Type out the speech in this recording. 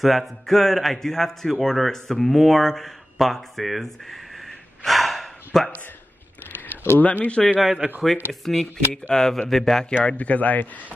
So that's good. I do have to order some more boxes. But let me show you guys a quick sneak peek of the backyard because I